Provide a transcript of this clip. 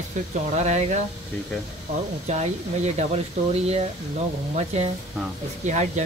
Feet चौड़ा रहेगा। ठीक है। और ऊंचाई में ये डबल स्टोरी है, 9 गुम्बज हैं। हाँ। इसकी हाइट।